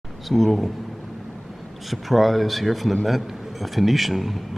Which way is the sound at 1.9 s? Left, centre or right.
Centre.